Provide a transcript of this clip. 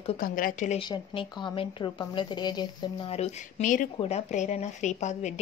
కంగ్రాచులేషన్స్ని comment రూపంలో తెలియజేస్తున్నారు. మీరు కూడా ప్రేరణ శ్రీపాద్ వెడ్డింగ్.